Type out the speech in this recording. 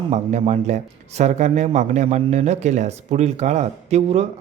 मागण्या मांडल्या. सरकारने मागण्या मान्य न केल्यास पुढील काळात तीव्र.